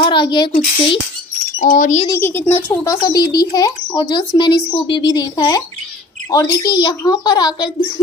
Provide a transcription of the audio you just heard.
आ गया है खुद से ही। और ये देखिए कितना छोटा सा बेबी है और जस्ट मैंने इसको अभी अभी देखा है। और देखिए यहाँ पर आकर।